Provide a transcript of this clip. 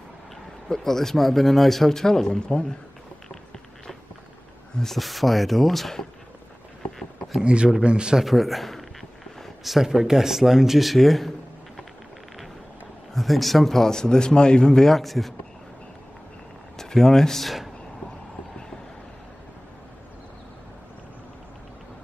Looked like this might have been a nice hotel at one point. There's the fire doors. I think these would have been separate guest lounges here. I think some parts of this might even be active, to be honest.